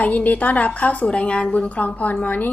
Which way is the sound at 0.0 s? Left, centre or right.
Left.